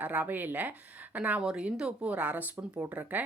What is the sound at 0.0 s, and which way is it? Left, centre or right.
A woman's voice, right.